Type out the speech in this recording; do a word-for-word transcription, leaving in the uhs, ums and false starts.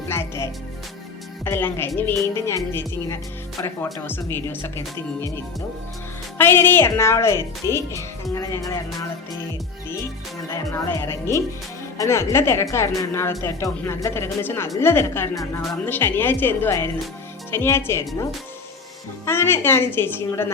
ഫ്ലാറ്റായി. അതെല്ലാം കഴിഞ്ഞ് വീണ്ടും ഞാനും ചേച്ചി ഇങ്ങനെ കുറേ ഫോട്ടോസും വീഡിയോസൊക്കെ എടുത്ത് ഇങ്ങനെ ഇരുന്നു. ഫൈനലി എറണാകുളം എത്തി. അങ്ങനെ ഞങ്ങൾ എറണാകുളത്ത് എത്തി. അങ്ങനെ എറണാകുളം ഇറങ്ങി. അത് നല്ല തിരക്കായിരുന്നു എറണാകുളത്ത് കേട്ടോ. നല്ല തിരക്കെന്ന് വെച്ചാൽ നല്ല തിരക്കായിരുന്നു എറണാകുളം. അന്ന് ശനിയാഴ്ച എന്തോ ആയിരുന്നു, ശനിയാഴ്ചയായിരുന്നു. അങ്ങനെ ഞാനും ചേച്ചിയും കൂടെ.